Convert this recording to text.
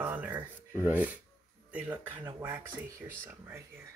On or Right. They look kind of waxy. Here's some right here.